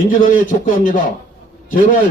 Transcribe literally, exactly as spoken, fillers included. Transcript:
민주당에 촉구합니다. 제발.